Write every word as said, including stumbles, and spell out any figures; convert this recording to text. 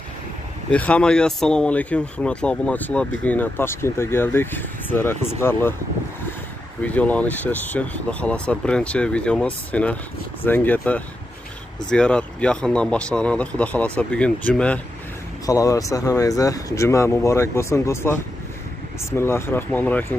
E, hammaga assalomu alaykum, hurmatli obunachilar. Bugun yana Toshkentga keldik. Sizlarga qiziqarli videolarni ishlash uchun. Xudo xolasa birinchi videomiz yana Zangiota ziyorat yaqindan boshlanadi. Xudo xolasa bugun juma, qolaversa hammangizga juma muborak bo'lsin do'stlar. Bismillahirrohmanirrohim.